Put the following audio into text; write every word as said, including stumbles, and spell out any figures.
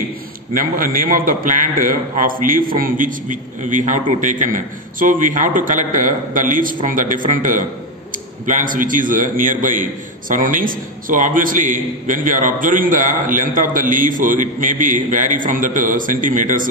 Number, name of the plant of leaf from which we, we have to taken. So we have to collect uh, the leaves from the different uh, plants which is uh, nearby surroundings. So obviously when we are observing the length of the leaf, it may be vary from that uh, centimeters.